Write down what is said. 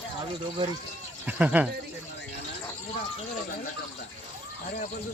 हा व्हिडिओ घरी. अरे आपण.